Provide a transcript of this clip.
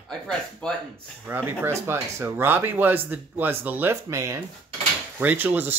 I pressed buttons. Robbie pressed buttons. So Robbie was the lift man. Rachel was a